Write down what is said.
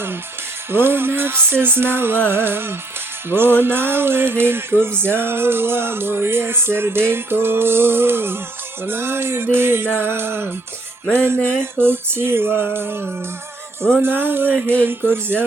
Вона все знала, вона легенько взяла моє серденько, вона єдина мене хотіла, вона легенько взяла.